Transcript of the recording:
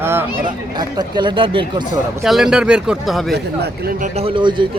ওরা একটা ক্যালেন্ডার বের করছে ওরা, বুঝতে ক্যালেন্ডার বের করতে হবে। দেখেন না, ক্যালেন্ডারটা হলো ওই যে।